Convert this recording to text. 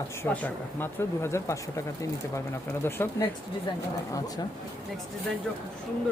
500 টাকা, মাত্র 2500 টাকাতেই নিতে পারবেন আপনারা দর্শক। নেক্সট ডিজাইনটা দেখাবো। আচ্ছা, নেক্সট ডিজাইনটা খুব সুন্দর।